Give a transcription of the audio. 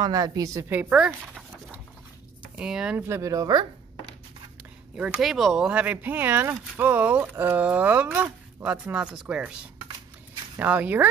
On that piece of paper and flip it over. Your table will have a pan full of lots and lots of squares. Now you heard